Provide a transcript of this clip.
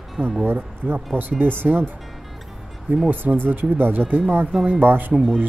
Agora já posso ir descendo e mostrando as atividades. Já tem máquina lá embaixo no muro de